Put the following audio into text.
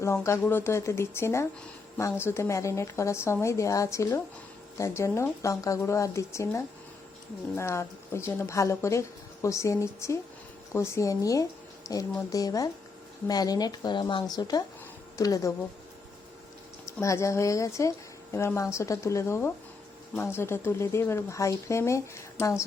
লঙ্কা গুঁড়ো তো এতে দিচ্ছি না, মাংসতে ম্যারিনেট করার সময় দেওয়া ছিল, তার জন্য লঙ্কা গুঁড়ো আর দিচ্ছি না। আর ওই জন্য ভালো করে কষিয়ে নিচ্ছি। কষিয়ে নিয়ে এর মধ্যে এবার ম্যারিনেট করা মাংসটা তুলে দেবো। ভাজা হয়ে গেছে, এবার মাংসটা তুলে দেবো। মাংসটা তুলে দিয়ে এবার হাই ফ্লেমে মাংস।